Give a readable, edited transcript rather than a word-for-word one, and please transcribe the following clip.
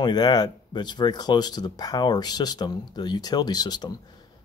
Not only that, but it's very close to the power system, the utility system.